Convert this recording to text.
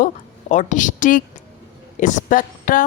Autistic spectrum.